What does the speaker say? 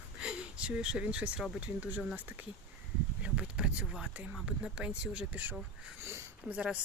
Чую, що він щось робить, він дуже у нас такий любить працювати. Мабуть, на пенсію вже пішов. Ми зараз.